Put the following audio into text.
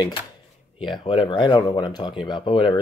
Yeah, whatever. I don't know what I'm talking about, but whatever.